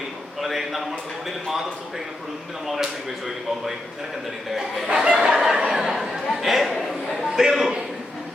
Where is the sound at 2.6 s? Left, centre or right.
Centre.